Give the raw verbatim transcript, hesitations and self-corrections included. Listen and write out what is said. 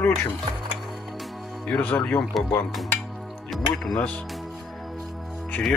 Включим и разольем по банкам. И будет у нас черешня.